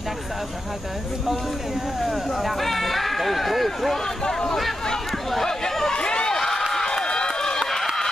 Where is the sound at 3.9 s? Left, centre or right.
Centre.